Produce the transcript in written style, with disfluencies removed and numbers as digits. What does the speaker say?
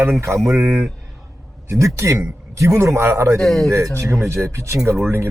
감을 이제 느낌, 기분으로 알아야 되는데 그쵸. 지금은 이제 피칭과 롤링.